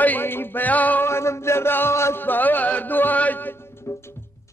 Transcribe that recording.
بەیانم لێ ڕاسپاردووە.